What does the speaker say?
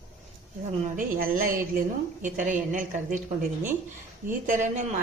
ಇವಾಗ ನೋಡಿ, ಎಲ್ಲ ಇಡ್ಲಿನೂ ಈ ಥರ ಎಣ್ಣೆಲಿ ಕರ್ದಿಟ್ಕೊಂಡಿದ್ದೀನಿ. ಈ ಥರನೇ.